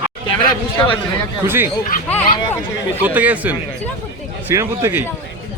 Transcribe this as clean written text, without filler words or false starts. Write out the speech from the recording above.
ক্যামেরায় বুঝতে পারছি না। খুশি? কোথেকে এসেছেন? শ্রীরামপুর থেকেই।